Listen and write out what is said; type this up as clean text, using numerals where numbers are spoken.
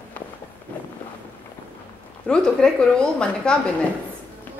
Rutu Krekuru Ulmaņa kabinets.